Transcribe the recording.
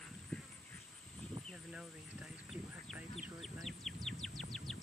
You never know these days, people have babies right late.